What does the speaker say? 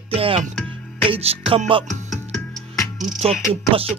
Down. H come up. I'm talking Pusher.